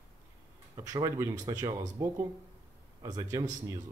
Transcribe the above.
Обшивать будем сначала сбоку, а затем снизу.